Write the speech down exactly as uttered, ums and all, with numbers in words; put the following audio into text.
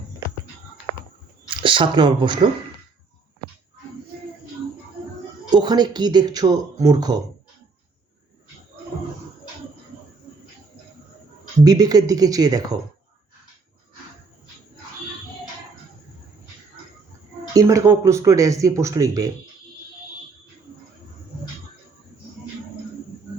সাত নম্বর প্রশ্ন, ওখানে কি দেখছো মূর্খ? বিবেকের দিকে চেয়ে দেখো। Invert comma close করে ড্যাশ দিয়ে প্রশ্ন লিখবে।